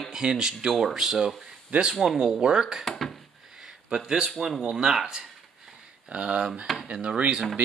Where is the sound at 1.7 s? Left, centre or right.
Right.